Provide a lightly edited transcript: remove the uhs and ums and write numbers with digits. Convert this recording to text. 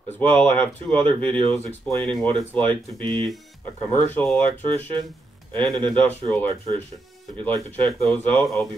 As well, I have two other videos explaining what it's like to be a commercial electrician and an industrial electrician. So if you'd like to check those out, I'll be